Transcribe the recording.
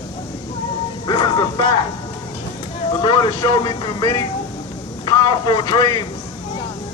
This is a fact. The Lord has showed me through many powerful dreams.